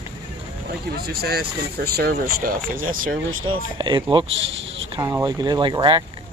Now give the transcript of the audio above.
Like he was just asking for server stuff. Is that server stuff? It looks kind of like it is, like rack.